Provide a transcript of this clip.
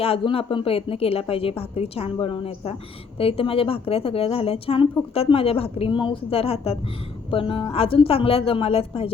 अजून आपण प्रयत्न केला पाहिजे भाकरी छान बनवण्याचा. तर इथं माझ्या भाकऱ्या सगळ्या झाल्या, छान फुगतात माझ्या भाकरी, मऊसुद्धा राहतात, पण अजून चांगल्या जमायलाच पाहिजे.